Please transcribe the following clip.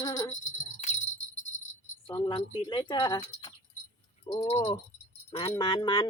สองหลังติดเลยจ้า โอ้ หมานหมานหมาน